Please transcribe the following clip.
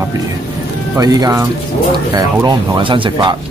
別嘅。不過依家好多唔同嘅新食法。